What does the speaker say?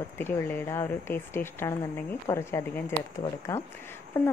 ഒത്തിരി ഉള്ളിയുടെ ആ ഒരു ടേസ്റ്റ് ഇഷ്ടമാണെന്നുണ്ടെങ്കിൽ കുറച്ചധികം ചേർത്ത് കൊടുക്കാം. അപ്പം.